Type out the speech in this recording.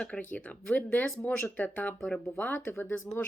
Країна. Ви не зможете там перебувати, ви не зможете.